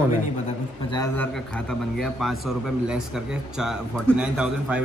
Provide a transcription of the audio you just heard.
नहीं पता, कुछ 50,000 का खाता बन गया, 500 रुपये में लेस करके 49,500।